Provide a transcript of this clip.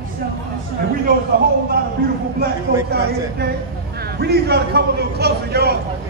And we know it's a whole lot of beautiful black folks out here today. We need y'all to come a little closer, y'all.